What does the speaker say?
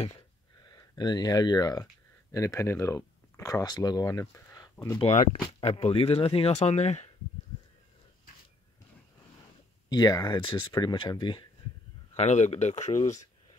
And then you have your independent little cross logo on them. On the black, I believe there's nothing else on there. Yeah, it's just pretty much empty. I know the Cruz.